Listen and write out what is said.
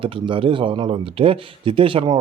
இருந்தார். ஸோ அதனால் வந்துட்டு ஜித்தேஷ் சர்மா.